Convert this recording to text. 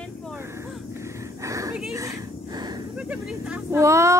Wow.